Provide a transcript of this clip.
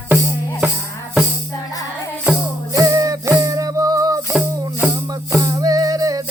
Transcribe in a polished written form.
એ ફેરવો ધૂન મસાવે રે.